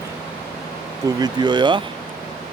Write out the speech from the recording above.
Bu videoya.